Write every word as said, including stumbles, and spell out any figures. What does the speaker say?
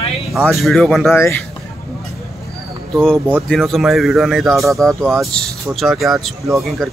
आज वीडियो बन रहा है, तो बहुत दिनों से मैं वीडियो नहीं डाल रहा था, तो आज सोचा कि आज ब्लॉगिंग कर।